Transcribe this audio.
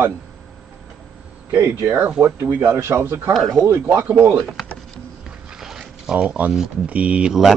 Okay, JR, what do we got ourselves a card? Holy guacamole. Oh, on the left.